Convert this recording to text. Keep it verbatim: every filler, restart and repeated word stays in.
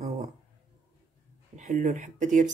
هو نحلو الحبة ديال.